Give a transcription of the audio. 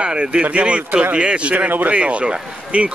Del diritto di essere preso in